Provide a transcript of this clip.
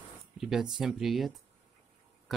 Ребят, всем привет!